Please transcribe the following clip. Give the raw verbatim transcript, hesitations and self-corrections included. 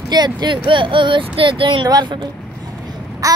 Still do, uh, uh, still doing the water.